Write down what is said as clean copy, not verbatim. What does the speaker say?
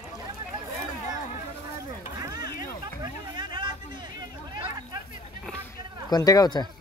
कोणत्या गावचं आहे?